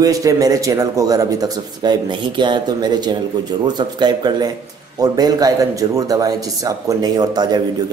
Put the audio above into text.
Request है, मेरे channel को अगर अभी तक सब्सक्राइब नहीं किया है तो मेरे चैनल को ज़रूर सब्सक्राइब कर लें और बेल का आइकन ज़रूर दबाएं, जिससे आपको नई और ताज़ा वीडियो।